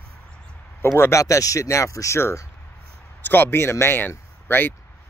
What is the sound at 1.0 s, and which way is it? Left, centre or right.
Speech, left.